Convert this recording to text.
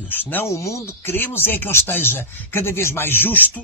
Não, o mundo queremos é que ele esteja cada vez mais justo.